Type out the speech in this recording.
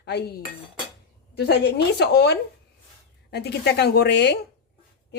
Ai. Itu saja. Ini soon. Nanti kita akan goreng.